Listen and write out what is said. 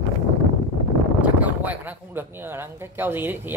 Chắc keo quay khả năng không được, nhưng khả năng cái keo gì đấy thì.